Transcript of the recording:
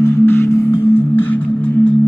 (no speech)